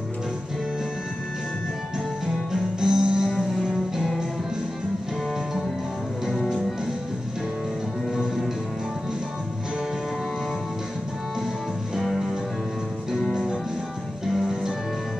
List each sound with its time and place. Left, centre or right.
2.5 s music: centre
6.3 s music: centre
11.9 s music: centre
14.4 s music: centre